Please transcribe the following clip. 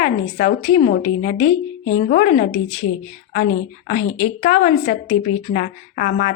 સૌથી મોટી નદી હિંગોળ નદી છે અને અહીં 51 શક્તિપીઠના આ.